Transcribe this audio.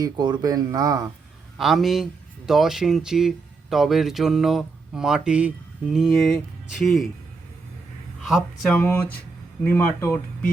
করবেন না। আমি 10 ইঞ্চি টবের জন্য মাটি নিয়েছি। হাফ চামচ নিমাটোড।